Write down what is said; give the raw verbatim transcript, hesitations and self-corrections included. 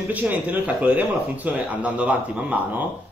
Semplicemente noi calcoleremo la funzione andando avanti man mano.